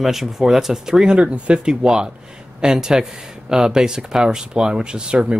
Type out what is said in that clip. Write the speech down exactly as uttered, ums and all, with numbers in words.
Mentioned before, that's a three hundred fifty watt Antec uh, basic power supply, which has served me